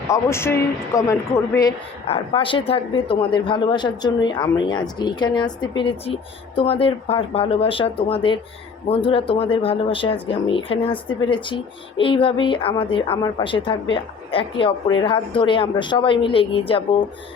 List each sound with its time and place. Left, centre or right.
0.1 s speech: centre